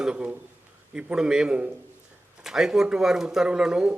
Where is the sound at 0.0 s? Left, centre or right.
Centre.